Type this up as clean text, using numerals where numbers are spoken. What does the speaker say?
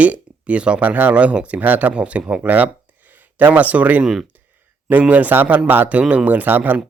ปี 2565/66 นะครับ จังหวัดสุรินทร์ 13,000 บาทถึง